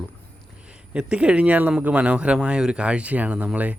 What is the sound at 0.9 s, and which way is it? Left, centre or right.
Speech, centre.